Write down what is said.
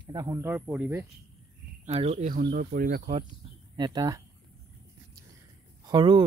এটা সুন্দৰ পৰিৱেশ আৰু এই সুন্দৰ পৰিৱেশত এটা সৰু।